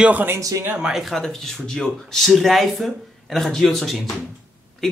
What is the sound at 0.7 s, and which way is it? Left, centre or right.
Speech, centre.